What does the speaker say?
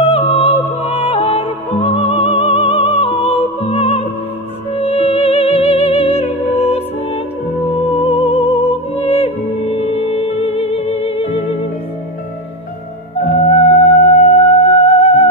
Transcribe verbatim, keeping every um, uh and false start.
Pauper, pauper, servus et humilis.